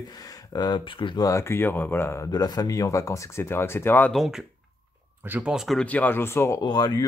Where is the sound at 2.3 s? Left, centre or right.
Left.